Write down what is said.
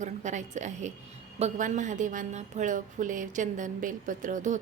करायचं आहे. भगवान महादेवांना फळं, फुले, चंदन, बेलपत्र, धोतर.